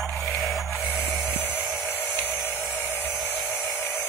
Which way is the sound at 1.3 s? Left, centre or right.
Left.